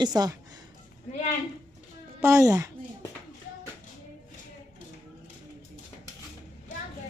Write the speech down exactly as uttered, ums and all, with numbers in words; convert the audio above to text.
Isa. Ano yan? Paya.